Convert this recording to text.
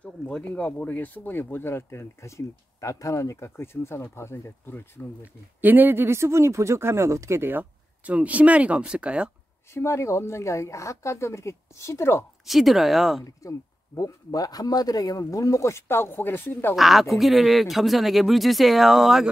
조금 어딘가 모르게 수분이 모자랄 때는 다시 나타나니까 그 증상을 봐서 이제 물을 주는 거지. 얘네들이 수분이 부족하면 어떻게 돼요? 좀 희마리가 없을까요? 희마리가 없는 게 아니라 약간 좀 이렇게 시들어. 시들어요. 이렇게 좀 목, 한마디로 얘기하면 물 먹고 싶다고 고개를 숙인다고. 아, 고개를 겸손하게 물 주세요 하고.